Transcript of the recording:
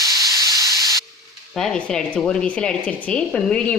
இப்போ விசில் அடிச்சு ஒரு விசில் அடிச்சிருச்சு. இப்போ மீடியம்.